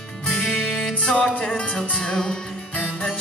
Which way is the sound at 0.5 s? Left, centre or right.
Left.